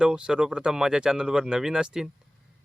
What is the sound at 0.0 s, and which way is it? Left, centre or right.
Speech, right.